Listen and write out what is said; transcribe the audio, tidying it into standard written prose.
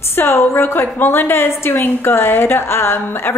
So real quick, Melinda is doing good.